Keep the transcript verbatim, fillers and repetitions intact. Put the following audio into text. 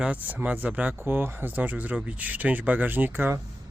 Prac mat zabrakło, zdążył zrobić część bagażnika.